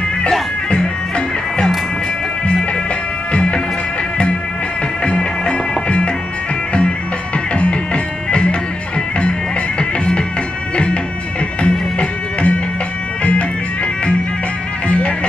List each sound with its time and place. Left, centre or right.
3.3 s music: left
5.0 s music: left
7.5 s music: left
9.8 s music: left
11.6 s music: left
14.9 s music: left